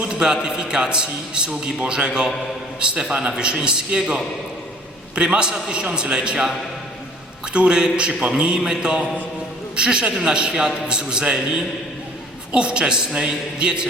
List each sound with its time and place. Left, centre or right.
0.0 s a sound: centre
0.4 s a man's voice: centre
7.5 s a man's voice: centre
12.5 s a man's voice: centre